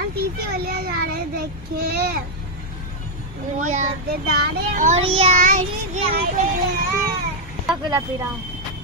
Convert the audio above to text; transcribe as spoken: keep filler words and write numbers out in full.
तीसरे वाले जा रहे हैं, देखिए और ये आइसक्रीम को देखिए। पी रहा हूँ।